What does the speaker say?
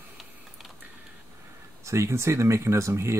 So you can see the mechanism here.